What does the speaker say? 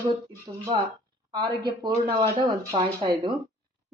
ತುಂಬ ಆರೋಗ್ಯಪೂರ್ಣವಾದ ಒಂದು ಪಾಯಸ ಇದು.